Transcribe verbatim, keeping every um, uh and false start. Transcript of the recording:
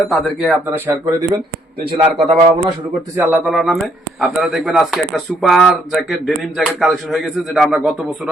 তাদেরকে আপনারা শেয়ার করে দিবেন। তো ইনশাল্লাহ আর কথা বাড়াবো না, শুরু করতেছি আল্লাহ তাআলার নামে। আপনারা দেখবেন আজকে একটা super jacket, denim jacket collection হয়ে গেছে, যেটা আমরা গত বছর।